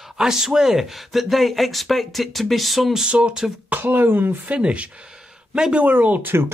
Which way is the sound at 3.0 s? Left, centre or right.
Right.